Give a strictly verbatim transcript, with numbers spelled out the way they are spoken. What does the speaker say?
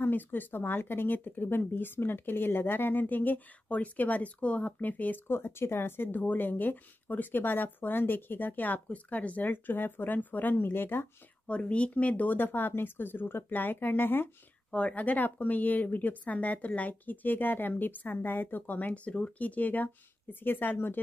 हम इसको इस्तेमाल करेंगे, तकरीबन बीस मिनट के लिए लगा रहने देंगे और इसके बाद इसको अपने फेस को अच्छी तरह से धो लेंगे और इसके बाद आप फ़ौरन देखिएगा कि आपको इसका रिज़ल्ट जो है फ़ौरन फ़ौरन मिलेगा। और वीक में दो दफ़ा आपने इसको ज़रूर अप्लाई करना है। और अगर आपको मैं ये वीडियो पसंद आए तो लाइक कीजिएगा, रेमेडी पसंद आए तो कमेंट ज़रूर कीजिएगा। इसी के साथ मुझे।